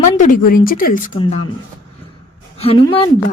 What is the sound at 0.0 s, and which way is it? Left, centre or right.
Speech, left.